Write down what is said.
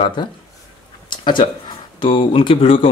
बात है। अच्छा, तो उनके वीडियो के।